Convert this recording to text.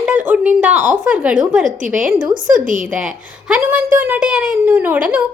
ಸ್ಯಾಂಡಲ್ವುಡ್ನಿಂದ ಆಫರ್ಗಳು ಬರುತ್ತಿವೆ ಎಂದು ಸುದ್ದಿ ಇದೆ. ಹನುಮಂತು ನಟನೆಯನ್ನು ನೋಡಲು.